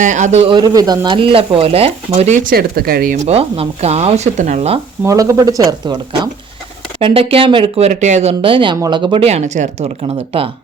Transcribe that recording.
അത് ഒരുവിധം നല്ല പോലെ മൊരിച്ചെടുത്ത് കഴിയുമ്പോൾ നമുക്ക് ആവശ്യത്തിനുള്ള മുളക് പൊടി ചേർത്ത് കൊടുക്കാം. വെണ്ടയ്ക്ക മെഴുക്ക് പുരട്ടി ആയതുകൊണ്ട് ഞാൻ മുളക് പൊടിയാണ് ചേർത്ത് കൊടുക്കണത് കേട്ടോ.